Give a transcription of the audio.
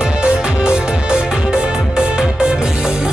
(no speech)